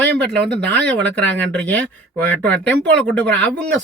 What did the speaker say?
கோயம்பேட்டில் வந்து நாயை வளர்க்குறாங்கன்றீங்க, டெம்போவில் கொண்டு போகிற அவங்க.